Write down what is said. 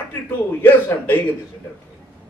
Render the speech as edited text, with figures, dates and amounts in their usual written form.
42 years I'm dying in this industry.